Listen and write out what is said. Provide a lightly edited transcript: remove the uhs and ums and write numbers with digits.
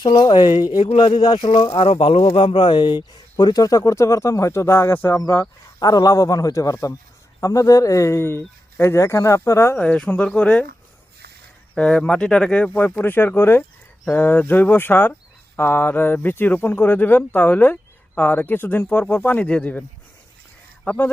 আসলে এগুলা যদি আসলে আরও ভালোভাবে আমরা এই পরিচর্যা করতে পারতাম, হয়তো দেখা গেছে আমরা আরও লাভবান হইতে পারতাম। আপনাদের এই এই যে এখানে আপনারা সুন্দর করে মাটিটাকে পরিষ্কার করে জৈব সার আর বিচি রোপণ করে দিবেন, তাহলে আর কিছুদিন পর পর পানি দিয়ে দিবেন। আপনাদের।